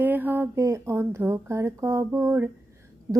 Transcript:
হবে অন্ধকার কবর।